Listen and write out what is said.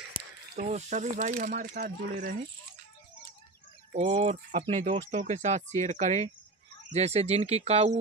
तो सभी भाई हमारे साथ जुड़े रहें और अपने दोस्तों के साथ शेयर करें। जैसे जिनकी काऊ।